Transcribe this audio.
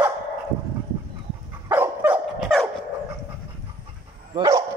Boss.